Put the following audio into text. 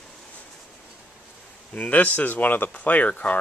And this is one of the player cards.